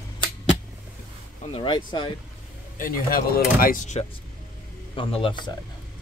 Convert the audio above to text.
On the right side, and you have a little ice chest on the left side.